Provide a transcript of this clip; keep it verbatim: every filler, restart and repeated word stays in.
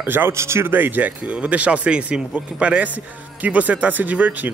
Já eu te tiro daí, Jack. Eu vou deixar você aí em cima um pouco, que parece que você tá se divertindo.